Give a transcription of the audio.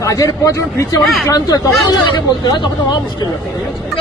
কাজের পর যখন ফিরছে মানুষ ক্লান্ত হয়, তখন তাকে বলতে হয়, তখন তো মহা মুশকিল ব্যাপার।